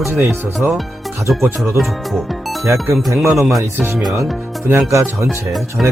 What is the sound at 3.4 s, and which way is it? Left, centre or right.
Speech, centre.